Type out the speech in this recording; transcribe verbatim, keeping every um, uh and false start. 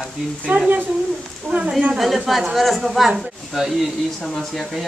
दिन कहिया? दिन भेलै पाँच बरसके बाद। तऽ ई ई समस्या कहिया?